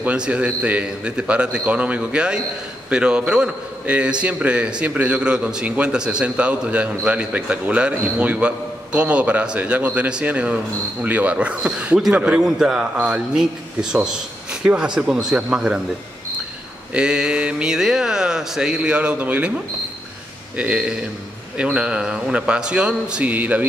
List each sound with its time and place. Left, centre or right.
0.0 s a man's voice: centre
16.9 s a man's voice: centre
20.5 s a man's voice: centre